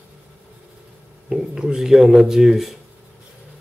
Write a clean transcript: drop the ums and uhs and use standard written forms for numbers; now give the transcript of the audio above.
Ну, друзья, надеюсь,